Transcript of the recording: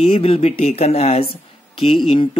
K will be taken as K into